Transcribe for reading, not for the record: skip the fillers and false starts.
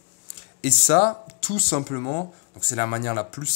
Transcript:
Et ça, tout simplement, donc c'est la manière la plus